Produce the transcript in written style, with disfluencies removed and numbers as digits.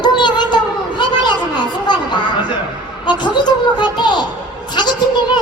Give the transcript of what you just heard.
운동회 활동 활발히 하잖아요, 승관이가. 맞아요. 네, 구기 종목 할 때 자기 팀 되면.